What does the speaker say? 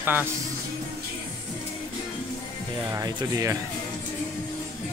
Tas. Ya, itu dia.